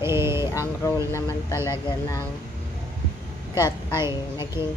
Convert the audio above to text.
Eh, ang role naman talaga ng cat ay maging